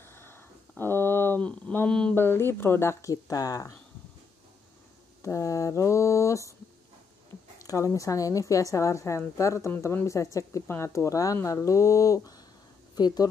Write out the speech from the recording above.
membeli produk kita. Terus kalau misalnya ini via Seller Center, teman-teman bisa cek di pengaturan, lalu fitur.